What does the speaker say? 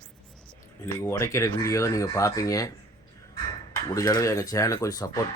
இன்றைக்கி உடைக்கிற வீடியோ தான் நீங்கள் பார்ப்பீங்க. முடிஞ்ச அளவு எங்கள் சேனலை கொஞ்சம் சப்போர்ட்.